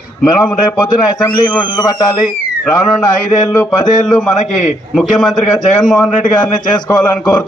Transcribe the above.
మనం రేపు పొద్దున అసెంబ్లీలో నిలబెట్టాలి. రానున్న 5 ఏళ్ళు 10 ఏళ్ళు మనకి ముఖ్యమంత్రిగా జగన్మోహన్ రెడ్డి గారిని చేసుకోవాలని కోరుతున్నాం.